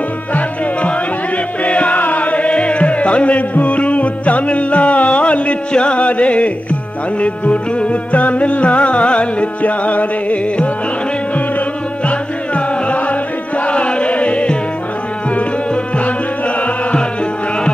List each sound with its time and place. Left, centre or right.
1.6 s music: left
12.1 s music: left
15.3 s tabla: left